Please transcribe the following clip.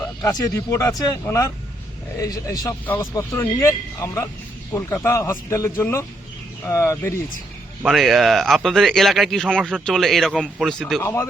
কাছে রিপোর্ট আছে ওনার, এইসব কাগজপত্র নিয়ে আমরা কলকাতা হসপিটালের জন্য বেরিয়েছি। মানে আপনাদের এলাকায় কি সমস্যা হচ্ছে বলে এইরকম পরিস্থিতি? আমাদের।